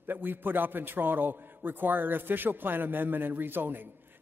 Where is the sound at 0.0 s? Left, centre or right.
Right.